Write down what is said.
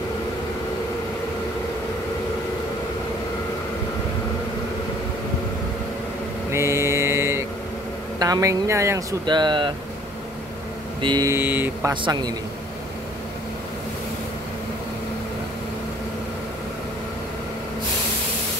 Ini tamengnya yang sudah dipasang ini.